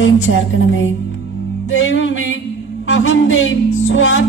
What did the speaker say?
ചേർക്കണമേ. ദൈവമേ, അഹന്തയും സ്വാർത്ഥ.